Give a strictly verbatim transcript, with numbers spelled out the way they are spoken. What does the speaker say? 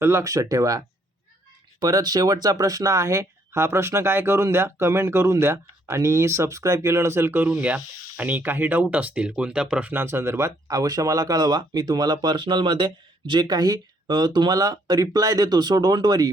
लक्षात ठेवा. परत शेवटचा प्रश्न आहे. हा प्रश्न काय करून द्या, कमेंट करून द्या आणि सबस्क्राईब केलं नसेल करून घ्या. आणि काही डाऊट असतील कोणत्या प्रश्नांसंदर्भात, अवश्य मला कळवा. मी तुम्हाला पर्सनलमध्ये जे काही तुम्हाला रिप्लाय देतो. So don't worry.